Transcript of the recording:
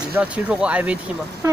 你知道听说过 IVT 吗？